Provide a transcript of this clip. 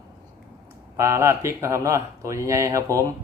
ปลาราดพริกนะครับเนาะตัวใหญ่ๆครับผม